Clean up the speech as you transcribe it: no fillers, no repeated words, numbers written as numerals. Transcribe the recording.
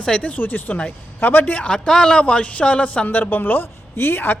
అయితే సూచిస్తున్నాయి. కాబట్టి అకాల వర్షాల సందర్భంలో ఈ